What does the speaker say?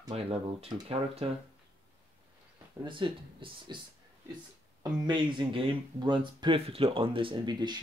My level 2 character. And that's it. It's amazing game. Runs perfectly on this Nvidia.